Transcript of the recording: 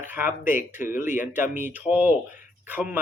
ครับ เด็กถือเหรียญจะมีโชคเข้ามา